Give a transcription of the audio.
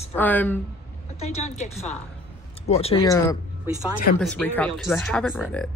I'm But they don't get far. Watching a Tempest recap because I haven't read it.